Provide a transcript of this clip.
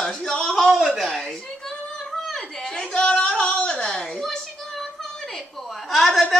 She's on holiday. She going on holiday? She going on holiday. What's she going on holiday for? I don't know.